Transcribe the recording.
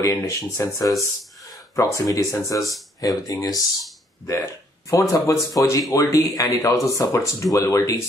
Orientation sensors, proximity sensors, everything is there. Phone supports 4G VoLTE and it also supports dual VoLTE.